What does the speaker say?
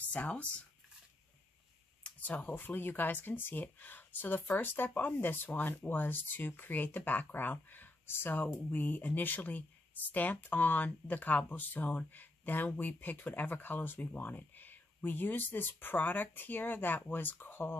Selz. So hopefully you guys can see it. So the first step on this one was to create the background. So we initially stamped on the cobblestone. Then we picked whatever colors we wanted. We used this product here that was called